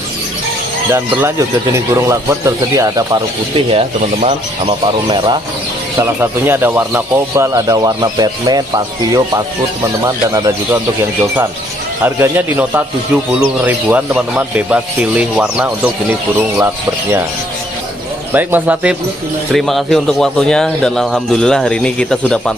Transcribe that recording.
Dan berlanjut ke jenis burung lovebird, tersedia ada paruh putih ya teman-teman, sama paruh merah. Salah satunya ada warna kobal, ada warna Batman, Paspio, Pasput teman-teman, dan ada juga untuk yang josan. Harganya di nota 70 ribuan teman-teman, bebas pilih warna untuk jenis burung lovebirdnya. Baik Mas Latif, terima kasih untuk waktunya, dan alhamdulillah hari ini kita sudah pantau.